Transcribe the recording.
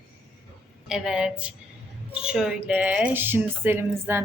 Evet. Şöyle şinitzelimizden.